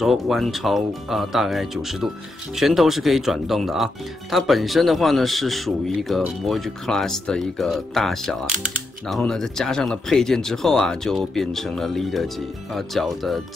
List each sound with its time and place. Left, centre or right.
0.0 s speech: centre